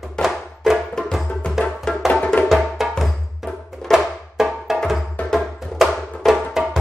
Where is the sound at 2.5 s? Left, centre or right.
Centre.